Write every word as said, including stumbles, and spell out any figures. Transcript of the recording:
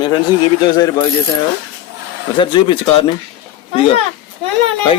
మీ ఫ్రెండ్స్కి చూపించు ఒకసారి, బాగు చేసావా? ఒకసారి చూపించు కార్ని. ఇదిగో. పైకి.